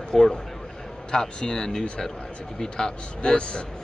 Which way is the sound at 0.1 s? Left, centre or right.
Centre.